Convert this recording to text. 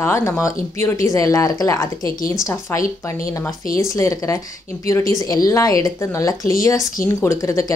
நம்ம இம்ப்யூரிட்டிஸ் எல்லாம் இருக்குல்ல, அதுக்கு எகெயின்ஸ்டாக ஃபைட் பண்ணி நம்ம ஃபேஸில் இருக்கிற இம்ப்யூரிட்டிஸ் எல்லாம் எடுத்து நல்லா கிளியர் ஸ்கின் கொடுக்கறதுக்கு.